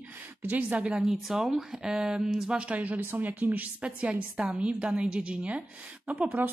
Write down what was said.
gdzieś za granicą, zwłaszcza jeżeli są jakimiś specjalistami w danej dziedzinie, no po prostu.